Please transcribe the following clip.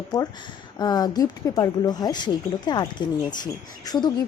ওপর গিফট পেপারগুলো হয় সেইগুলোকে আটকে নিয়েছি। শুধু গিফট।